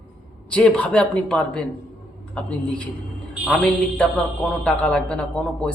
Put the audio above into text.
যেভাবে আপনি পারবেন আপনি লিখে দেবেন। আমিন লিখতে আপনার কোনো টাকা লাগবে না, কোনো পয়সা।